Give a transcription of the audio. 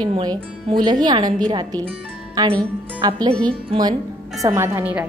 मुळे मुलंही आनंदी राहतील आणि आपलंही मन समाधानी राहील.